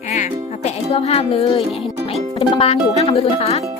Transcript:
มาแปะให้ทั่วภาพเลยเนี่ยเห็นไหมมันจะมีบางๆอยู่ห้ามทำเลอะเทอะนะคะ